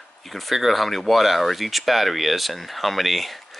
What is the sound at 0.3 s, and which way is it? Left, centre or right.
Speech, centre.